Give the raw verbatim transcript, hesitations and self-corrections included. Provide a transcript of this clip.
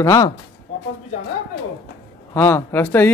हाँ वापस भी जाना है अपने को। हाँ रास्ता ही।